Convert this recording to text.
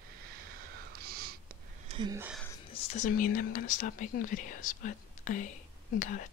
And this doesn't mean I'm gonna stop making videos, but I gotta.